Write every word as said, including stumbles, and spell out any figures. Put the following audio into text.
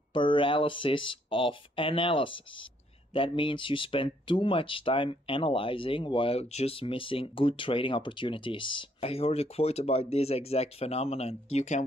Paralysis of analysis. That means you spend too much time analyzing while just missing good trading opportunities. I heard a quote about this exact phenomenon. You can